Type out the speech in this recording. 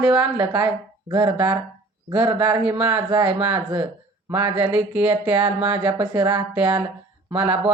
आणलं काय घरदार? घरदार हे माझं आहे, माझं. माझ्या लेकी येत्याल, माझ्यापाशी राहत्याल, मला.